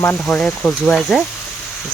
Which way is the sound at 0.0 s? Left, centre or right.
Left.